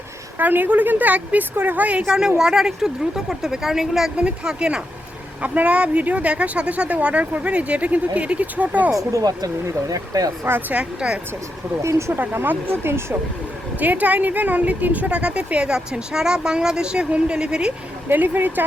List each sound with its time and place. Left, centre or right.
0.3 s speech: right
2.0 s a woman's voice: centre
9.0 s speech: right
10.7 s a woman's voice: centre
11.8 s speech: right
12.1 s speech: right
13.7 s speech: right
18.1 s speech: right